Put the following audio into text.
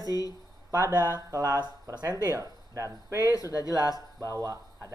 Pada kelas persentil, dan P sudah jelas bahwa ada.